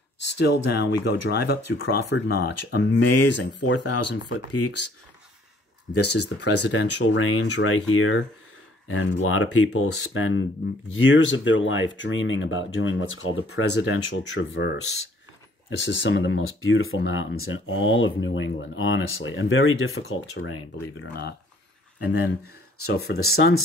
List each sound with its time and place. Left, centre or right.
0.3 s speech: left
2.3 s speech: left
5.9 s speech: left
21.1 s speech: left
22.4 s speech: left
22.9 s speech: left
23.3 s speech: left